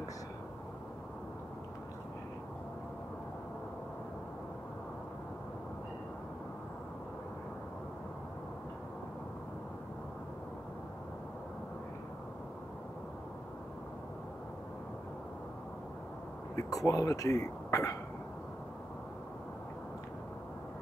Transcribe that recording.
The quality.